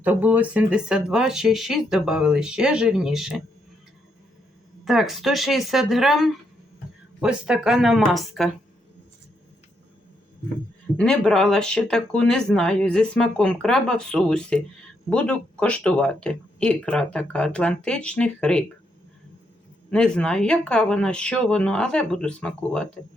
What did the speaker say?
То було 72, ще 6 додали, ще жирніше. Так, 160 грам. Ось така намазка. Не брала ще таку, не знаю. Зі смаком краба в соусі. Буду коштувати. Ікра така атлантичних риб. Не знаю, яка вона, що воно, але буду смакувати.